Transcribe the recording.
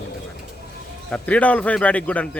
355 బ్యాడిగి కూడా అంతే.